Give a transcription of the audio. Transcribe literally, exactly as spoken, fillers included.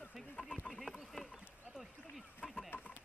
セコン切り行って並行して、あと引くとききついですね。